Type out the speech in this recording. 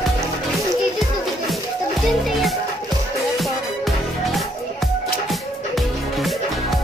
Tabi dyan, tabi dyan. Tabi dyan, tayo. Kaya po.